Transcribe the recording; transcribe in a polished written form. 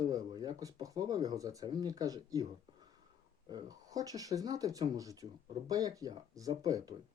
Я якось похвалив його за це. Він мені каже: "Ігор, хочеш щось знати в цьому життю? Роби, як я, запитуй".